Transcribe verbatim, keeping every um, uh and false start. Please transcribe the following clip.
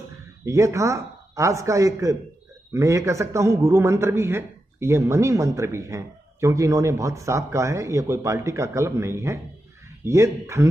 ये था आज का एक, मैं ये कह सकता हूँ गुरु मंत्र भी है, ये मनी मंत्र भी है, क्योंकि इन्होंने बहुत साफ कहा है ये कोई पार्टी का क्लब नहीं है, ये धंधा।